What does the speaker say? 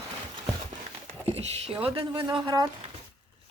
І ще один виноград.